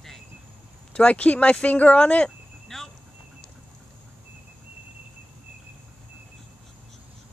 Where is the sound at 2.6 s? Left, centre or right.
Centre.